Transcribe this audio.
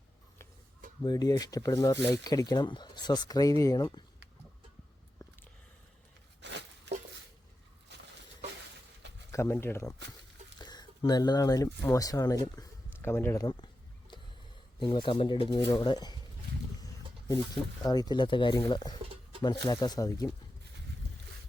Video ഇഷ്ടപ്പെടുന്നവർ like അടിക്കണം, subscribe ചെയ്യണം. കമന്റ് ഇടണം. നല്ലതാണേലും മോശമാണേലും കമന്റ് ഇടണം. നിങ്ങൾ കമന്റ് ഇടുന്നതിലൂടെ എനിക്കും അറിയത്തില്ലാത്ത കാര്യങ്ങൾ മനസ്സിലാക്കാൻ സാധിക്കും.